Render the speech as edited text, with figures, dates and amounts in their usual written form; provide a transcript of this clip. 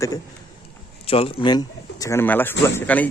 থেকে চল মেন যেখানে মেলা শুরু হয় সেখানেই।